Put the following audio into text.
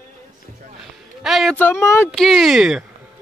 Hey, it's a monkey!